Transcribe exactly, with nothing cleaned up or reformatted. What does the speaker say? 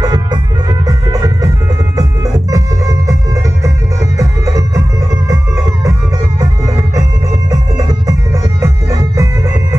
(no speech)